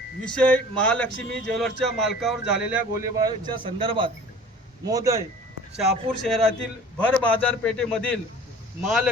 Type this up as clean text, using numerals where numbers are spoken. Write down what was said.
विषय: महालक्ष्मी ज्वेलर्सच्या मालकावर झालेल्या गोळीबाराच्या संदर्भात. महोदय, शहापूर शहरातील भर बाजारपेठेमधील.